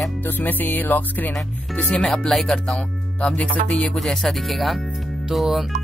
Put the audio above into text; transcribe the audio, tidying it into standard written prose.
तो उसमें से ये लॉक स्क्रीन है, तो इसे मैं अप्लाई करता हूँ। तो आप देख सकते हैं ये कुछ ऐसा दिखेगा। तो।